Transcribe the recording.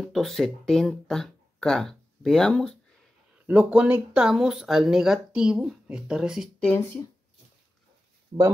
170K. Veamos, lo conectamos al negativo, esta resistencia.